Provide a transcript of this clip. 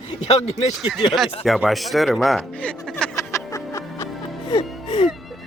Ya güneş gidiyor. Ya başlarım ha.